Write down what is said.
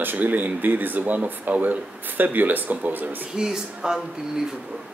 Nashvili indeed is one of our fabulous composers. He's unbelievable.